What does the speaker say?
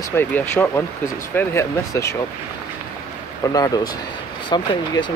This might be a short one because it's very hit and miss, this shop. Barnardo's. Sometimes you get some